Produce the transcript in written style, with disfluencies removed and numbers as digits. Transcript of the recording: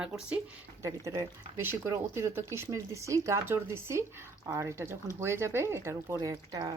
করছি। এটার ভিতরে বেশি করে অতিরিক্ত কিশমিশ দিছি, গাজর দিছি। আর এটা যখন হয়ে যাবে এটার উপরে একটা